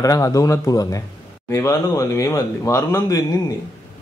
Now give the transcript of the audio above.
මට නම් අද වුණත් පුළුවන් ඈ. මේ බලන්නකෝ මල්ලි, මේ මල්ලි මාරු උනන්දු වෙන්න ඉන්නේ.